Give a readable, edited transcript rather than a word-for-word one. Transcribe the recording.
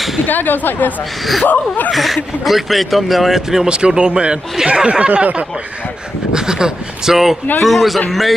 The guy goes like this. Clickbait thumbnail, Anthony almost killed an old man. So, food was amazing.